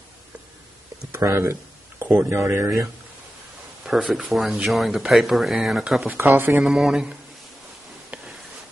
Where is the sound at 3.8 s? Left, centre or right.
Centre.